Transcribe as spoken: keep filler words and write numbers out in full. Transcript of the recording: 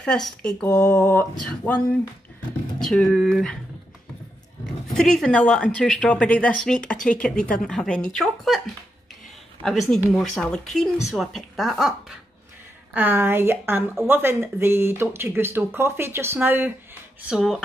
Breakfast, I got one, two, three vanilla and two strawberry this week. I take it they didn't have any chocolate. I was needing more salad cream, so I picked that up. I am loving the Dolce Gusto coffee just now, so